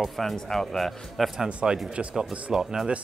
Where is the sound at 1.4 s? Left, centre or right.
Right.